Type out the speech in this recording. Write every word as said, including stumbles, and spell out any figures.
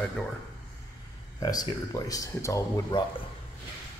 Door has to get replaced. It's all wood rot.